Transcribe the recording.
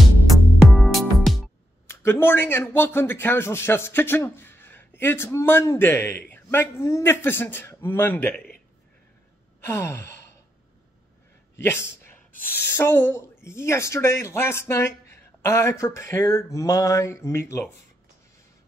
Good morning and welcome to Casual Chef's Kitchen. It's Monday, magnificent Monday. Yes, so yesterday, last night, I prepared my meatloaf.